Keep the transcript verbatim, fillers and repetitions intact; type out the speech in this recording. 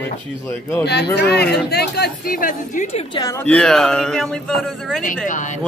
And she's like, oh, do you remember That's right. And thank God Steve has his YouTube channel. Yeah. We don't have any family photos or anything.